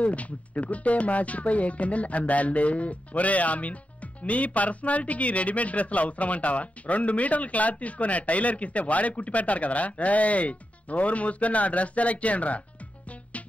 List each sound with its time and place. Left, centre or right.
0.0 s speech: left